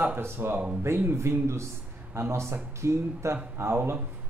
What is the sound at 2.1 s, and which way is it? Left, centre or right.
Speech, right.